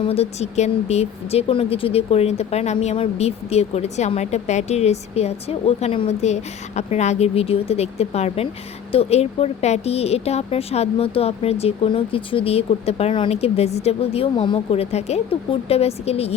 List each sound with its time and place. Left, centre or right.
0.0 s speech: left